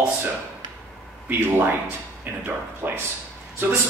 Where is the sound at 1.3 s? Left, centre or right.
Right.